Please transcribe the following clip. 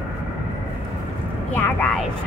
Yeah, guys.